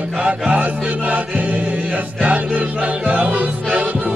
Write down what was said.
Ką gąsdina vėjas ten virš dangaus.